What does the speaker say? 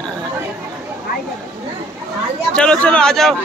चलो चलो आ जाओ।